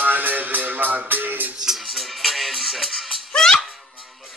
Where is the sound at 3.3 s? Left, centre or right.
Centre.